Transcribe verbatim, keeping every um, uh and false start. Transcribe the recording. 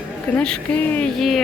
Книжки є.